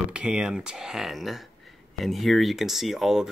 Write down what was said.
KM10, and here you can see all of the